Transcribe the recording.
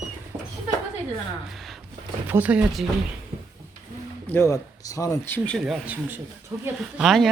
신발 벗어야 되잖아. 벗어야지. 내가 사는 침실이야, 침실. 저기야 더 아니야.